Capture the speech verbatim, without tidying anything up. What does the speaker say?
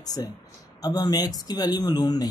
X है। अब हमें एक्स की वैल्यू मालूम नहीं।